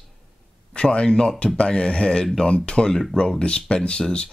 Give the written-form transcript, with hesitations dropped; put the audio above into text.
trying not to bang her head on toilet roll dispensers.